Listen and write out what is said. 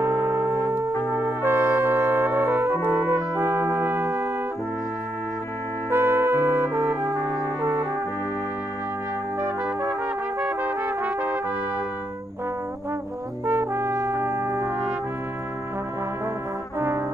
(no speech)